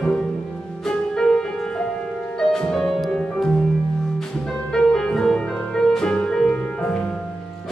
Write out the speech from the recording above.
(no speech)